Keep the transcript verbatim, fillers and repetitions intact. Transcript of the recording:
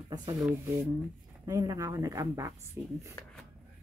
Pasalubong. Ngayon lang ako nag-unboxing.